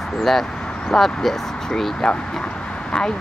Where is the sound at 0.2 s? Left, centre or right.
Centre.